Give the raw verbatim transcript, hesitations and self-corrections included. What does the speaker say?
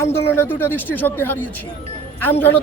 আন্দোলনে দুটো দৃষ্টিশক্তি হারিয়েছি। আমজনতা।